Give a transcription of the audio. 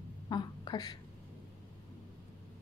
啊，开始。